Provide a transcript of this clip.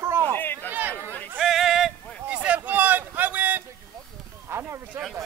Hey, he said one, I win. I never said that.